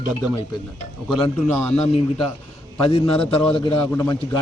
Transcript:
దగ్ధం అయిపోయిందట. ఒకరు అంటున్నా అన్న మేము గిట 10:30 తర్వాత గిట కాకుండా మంచి.